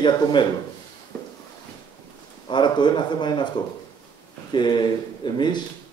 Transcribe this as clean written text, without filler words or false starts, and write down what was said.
Για το μέλλον. Άρα το ένα θέμα είναι αυτό. Και εμείς